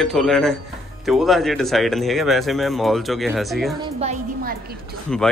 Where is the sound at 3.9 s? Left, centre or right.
Centre.